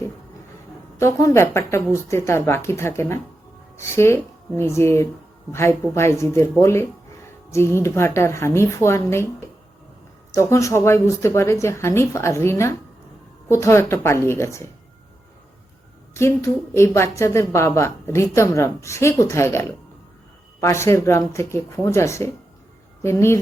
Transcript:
তখন ব্যাপারটা বুঝতে তার বাকি থাকে না। সে নিজের ভাইপো ভাইজিদের বলে যে ইট ভাটার হানিফও আর নেই। তখন সবাই বুঝতে পারে যে হানিফ আর রিনা কোথাও একটা পালিয়ে গেছে। কিন্তু এই বাচ্চাদের বাবা রিতম রাম সে কোথায় গেল? পাশের গ্রাম থেকে খোঁজ আসে যে।